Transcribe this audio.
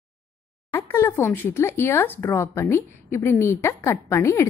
Black colour foam ஷீட்டில் years draw பண்ணி இப்படி நீட்டாக கட் பண்ணி எடுத்து.